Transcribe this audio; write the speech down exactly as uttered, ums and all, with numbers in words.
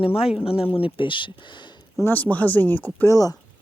Не маю, на ньому не пише. У нас в магазині купила.